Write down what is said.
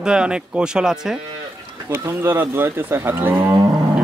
অনেক কৌশল আছে। প্রথম যারা দোয়াইতে চায় হাত লাগে।